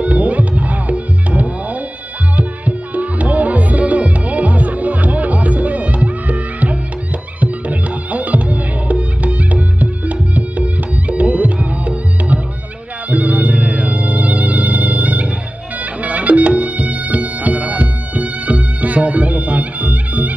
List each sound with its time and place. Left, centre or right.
0.0 s music: right